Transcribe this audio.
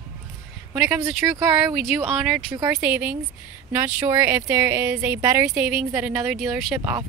When it comes to TrueCar, we do honor TrueCar savings. Not sure if there is a better savings that another dealership offers.